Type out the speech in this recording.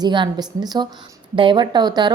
అనిపిస్తుంది. So divert అవుతారు.